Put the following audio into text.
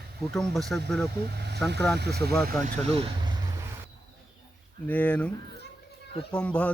కుటుంబ సభ్యులకు సంక్రాంతి శుభాకాంక్షలు. నేను కుప్పం.